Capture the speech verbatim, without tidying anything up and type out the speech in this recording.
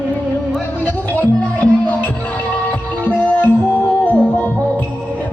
เฮ้ยมึงจะทุกคนไม่ได้ไงหรอก เนื้อคู่ของผม